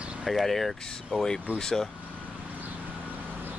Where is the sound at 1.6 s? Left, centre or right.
Centre.